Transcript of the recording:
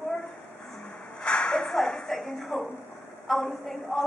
It's like a second home. I want to thank all.